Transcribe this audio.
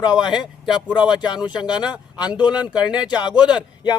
पुरावा आहे. त्या पुरावाच्या अनुषंगानं आंदोलन करण्याच्या अगोदर या.